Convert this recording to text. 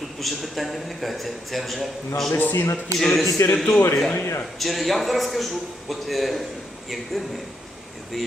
Тут вже питань не виникає. Це вже пройшло Ну, але всі на такій через великій території, століття. ну як? Я вам зараз скажу, от якби ми